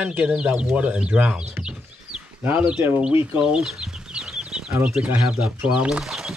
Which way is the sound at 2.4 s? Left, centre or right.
Right.